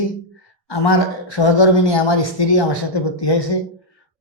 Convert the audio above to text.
আমার সহধর্মিনী, আমার স্ত্রী আমার সাথে ভর্তি হয়েছে।